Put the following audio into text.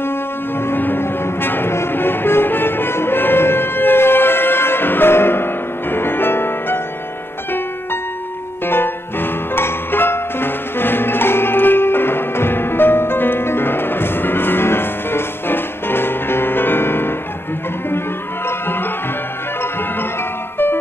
(no speech)